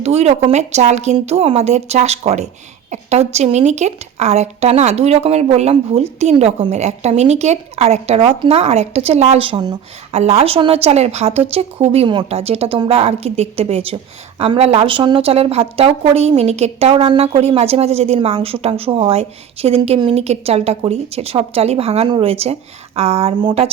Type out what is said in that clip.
দুই রকমের চাল কিন্তু আমাদের চাষ করে, একটা হচ্ছে মিনিকেট আর একটা না, দুই রকমের বললাম ভুল, তিন রকমের, একটা মিনিকেট আর একটা রত্না আর একটা হচ্ছে লাল স্বর্ণ। আর লাল স্বর্ণ চালের ভাত হচ্ছে খুবই মোটা, যেটা তোমরা আর কি দেখতে পেয়েছো। আমরা লাল স্বর্ণ চালের ভাতটাও করি, মিনিকেটটাও রান্না করি। মাঝে মাঝে যেদিন মাংস টাংস হয় সেদিনকে মিনিকেট চালটা করি, সব চালই ভাঙানো রয়েছে। আর মোটা।